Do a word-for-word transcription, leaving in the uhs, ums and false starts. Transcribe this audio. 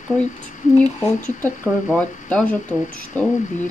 Открыть, не хочет открывать даже тот, что убили.